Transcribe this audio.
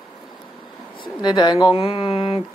Neitæ ngong.